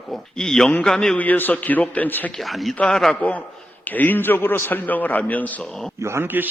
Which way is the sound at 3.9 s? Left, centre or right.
Left.